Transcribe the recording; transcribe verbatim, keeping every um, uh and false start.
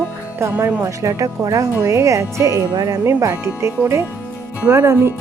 তো আমার মশলাটা করা হয়ে গেছে। এবার আমি বাটিতে করে এবার আমি।